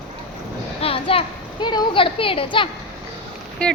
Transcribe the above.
हा जा, पेढ उघड, पेढ जा. पेढ.